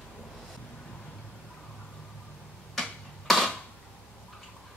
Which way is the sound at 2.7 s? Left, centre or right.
Centre.